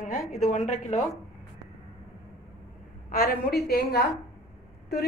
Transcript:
இது 1.5 கிலோ. அரை மூடி தேங்காய்.